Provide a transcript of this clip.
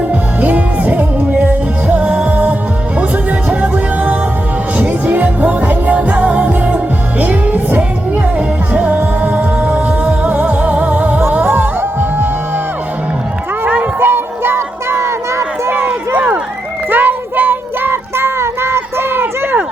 인생 열차. 무슨 열차라고요? 쉬지 않고 달려가는 인생 열차. 잘생겼다 나태주, 잘생겼다 나태주.